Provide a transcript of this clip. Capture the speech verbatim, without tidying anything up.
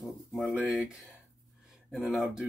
My leg, and then I'll do